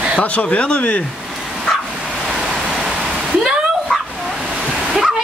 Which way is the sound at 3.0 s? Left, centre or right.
Centre.